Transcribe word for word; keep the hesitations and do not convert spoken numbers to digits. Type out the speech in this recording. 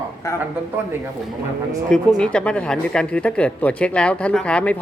ครับ พันต้นๆเองครับผมประมาณพันสอง คือพวกนี้จะมาตรฐานเดียวกันคือถ้าเกิดตรวจเช็คแล้วถ้าลูกค้าไม่